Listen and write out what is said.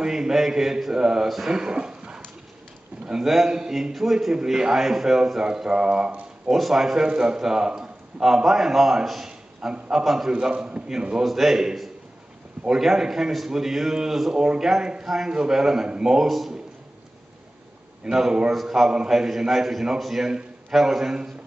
We make it simpler? And then intuitively, I felt that, by and large, and up until those days, organic chemists would use organic kinds of elements mostly. In other words, carbon, hydrogen, nitrogen, oxygen, halogens.